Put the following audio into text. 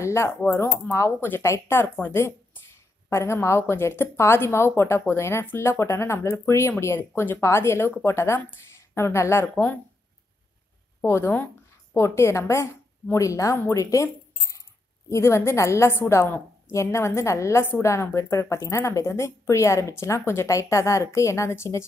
நல்லா வரும். மாவும் கொஞ்சம் டைட்டாக இருக்கும். இது பாருங்கள், மாவு கொஞ்சம் எடுத்து பாதி மாவு போட்டால் போதும். ஏன்னா ஃபுல்லாக போட்டோன்னா நம்மளால் புழிய முடியாது. கொஞ்சம் பாதி அளவுக்கு போட்டால் தான் நம்மளுக்கு நல்லாயிருக்கும். போதும். போட்டு இதை நம்ம மூடிடலாம். மூடிட்டு இது வந்து நல்லா சூடாகணும். எண்ணெய் வந்து நல்லா சூடான பிறகு பார்த்திங்கன்னா நம்ம இதை வந்து புழிய ஆரம்பிச்சிடலாம். கொஞ்சம் டைட்டாக தான் இருக்குது. ஏன்னா அந்த சின்ன